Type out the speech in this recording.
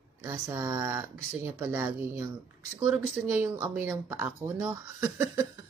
Gusto niya palagi niyang, siguro gusto niya yung amoy ng paa ko, no?